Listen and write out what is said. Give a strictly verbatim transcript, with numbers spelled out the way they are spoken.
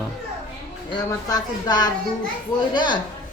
আমার চাচির দাঁত দুধ কইরা।